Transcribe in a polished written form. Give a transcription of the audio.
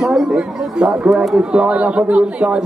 But Greg is flying up on the inside.